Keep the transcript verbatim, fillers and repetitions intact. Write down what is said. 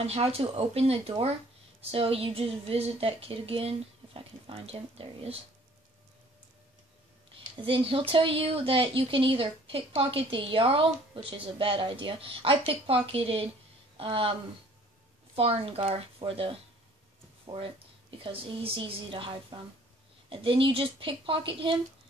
On how to open the door. So you just visit that kid again, if I can find him. There he is. Then he'll tell you that you can either pickpocket the Jarl, which is a bad idea. I pickpocketed um, Farengar for the for it because he's easy to hide from. And then you just pickpocket him.